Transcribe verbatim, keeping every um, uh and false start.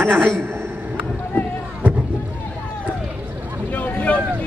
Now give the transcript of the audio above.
Hana hayu.